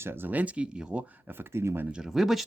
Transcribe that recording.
Зеленський і його ефективні менеджери. Вибачте.